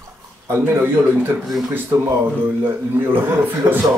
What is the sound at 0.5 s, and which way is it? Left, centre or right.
Speech, right.